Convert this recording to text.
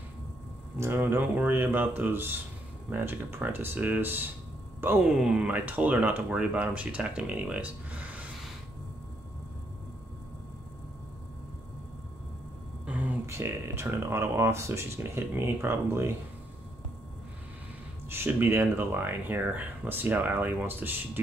No, don't worry about those magic apprentices. Boom! I told her not to worry about him. She attacked him anyways. Okay, turn an auto off, so she's going to hit me probably. Should be the end of the line here. Let's see how Allie wants to do.